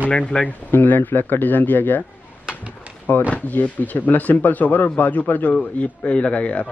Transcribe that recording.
England flag का design दिया गया है। और ये पीछे मतलब सिंपल सोबर, और बाजू पर जो ये लगाया गया है।